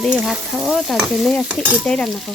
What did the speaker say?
দিয়ে ভাত খাবো, তার জন্যই আজকে এটাই রান্না করবো।